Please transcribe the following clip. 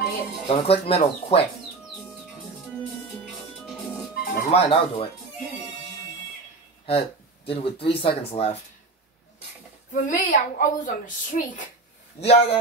Gonna click middle, quick. Never mind, I'll do it. Hey, did it with 3 seconds left. For me, I was on a streak. Yeah.